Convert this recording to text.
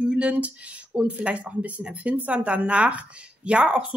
Kühlend und vielleicht auch ein bisschen empfindsam. Danach ja auch so.